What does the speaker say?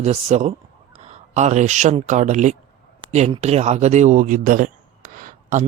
ಸದಸ್ಯರು ಆ ರೇಷನ್ ಕಾರ್ಡಲ್ಲಿ ಎಂಟ್ರಿ ಆಗದೇ ಹೋಗಿದ್ದರೆ.